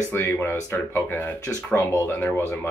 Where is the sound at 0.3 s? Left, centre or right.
Left.